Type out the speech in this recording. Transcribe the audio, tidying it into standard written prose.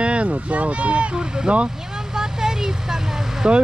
no co ty. No. Nie mam baterii w kamerze. To